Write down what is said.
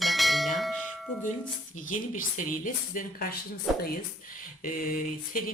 Ben Eylem. Bugün yeni bir seriyle sizlerin karşınızdayız. Seri.